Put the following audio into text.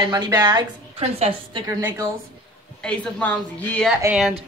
Money bags, princess sticker nickels, Ace of Moms, yeah, and